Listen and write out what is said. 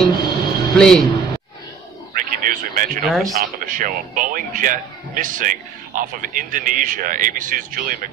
Play. Breaking news we mentioned off the top of the show, a Boeing jet missing off of Indonesia. ABC's Julia.